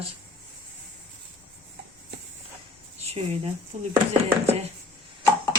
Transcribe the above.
Şöyle bunu güzelce.